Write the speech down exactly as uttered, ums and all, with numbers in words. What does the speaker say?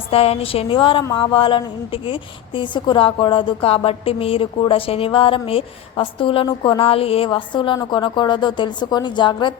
వస్తాయని శనివారం ఆవాలను ఇంటికి తీసుకురాకూడదు. కాబట్టి మీరు కూడా శనివారం ఏ వస్తువులను కొనాలి, ఏ వస్తువులను కొనకూడదో తెలుసుకొని జాగ్రత్త.